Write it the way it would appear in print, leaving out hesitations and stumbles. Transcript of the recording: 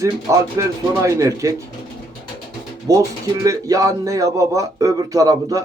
Bizim Alper Sonay'ın erkek. Bozkirli ya anne ya baba, öbür tarafı da.